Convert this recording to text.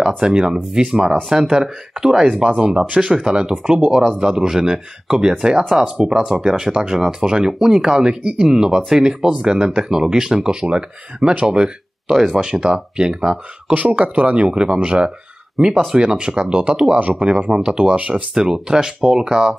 AC Milan w Vismara Center, która jest bazą dla przyszłych talentów klubu oraz dla drużyny kobiecej. A cała współpraca opiera się także na tworzeniu unikalnych i innowacyjnych pod względem technologicznym koszulek meczowych. To jest właśnie ta piękna koszulka, która nie ukrywam, że mi pasuje na przykład do tatuażu, ponieważ mam tatuaż w stylu trash polka.